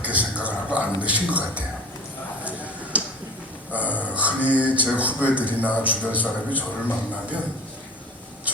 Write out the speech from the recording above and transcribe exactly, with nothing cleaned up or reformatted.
생각을 하고 안 넣으신 것 같아요. 어, 흔히 제 후배들이나 주변 사람이 저를 만나면.